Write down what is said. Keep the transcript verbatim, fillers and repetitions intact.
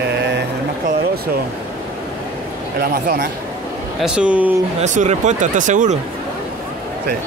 Eh, el más caudaloso, el Amazonas. ¿Es su, es su respuesta? ¿Estás seguro? Sí.